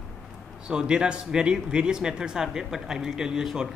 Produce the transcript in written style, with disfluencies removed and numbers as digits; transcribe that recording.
So there are various methods are there, but I will tell you a shortcut.